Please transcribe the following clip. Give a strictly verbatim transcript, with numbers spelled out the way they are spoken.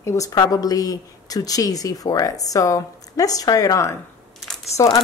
It was probably too cheesy for it. So let's try it on. So I'm